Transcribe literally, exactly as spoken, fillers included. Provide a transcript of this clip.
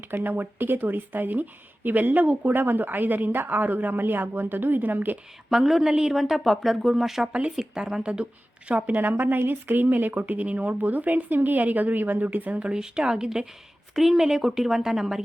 ಗಳನ್ನ ಒಟ್ಟಿಗೆ ತೋರಿಸ್ತಾ ಇದ್ದೀನಿ. ಇವೆಲ್ಲವೂ ಕೂಡ ಒಂದು ಐದರಿಂದ ಆರು ಗ್ರಾಮಲ್ಲಿ ಆಗುವಂಥದ್ದು. ಇದು ನಮಗೆ ಮಂಗಳೂರಿನಲ್ಲಿ ಇರುವಂಥ popular gold mart ಶಾಪಲ್ಲಿ ಸಿಗ್ತಾ ಇರುವಂಥದ್ದು. ಶಾಪಿನ ನಂಬರ್ನ ಇಲ್ಲಿ ಸ್ಕ್ರೀನ್ ಮೇಲೆ ಕೊಟ್ಟಿದ್ದೀನಿ, ನೋಡ್ಬೋದು. ಫ್ರೆಂಡ್ಸ್, ನಿಮಗೆ ಯಾರಿಗಾದರೂ ಈ ಒಂದು ಡಿಸೈನ್ಗಳು ಇಷ್ಟ ಆಗಿದ್ದರೆ ಸ್ಕ್ರೀನ್ ಮೇಲೆ ಕೊಟ್ಟಿರುವಂಥ ನಂಬರ್ಗೆ.